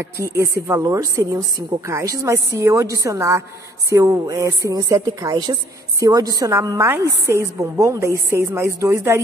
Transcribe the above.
Aqui esse valor seriam 5 caixas, mas se eu adicionar, seriam 7 caixas. Se eu adicionar mais 6 bombom, daí 6 mais 2 daria.